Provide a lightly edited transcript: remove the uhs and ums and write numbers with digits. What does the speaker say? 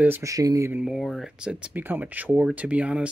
This machine even more. It's become a chore, to be honest.